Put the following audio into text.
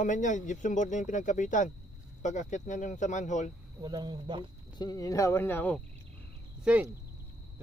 Moment niya, gypsum board na yung pinagkapitan. Pag akyat niya ng sa manhole, Walang back. Sinilawan niya ako. Sane.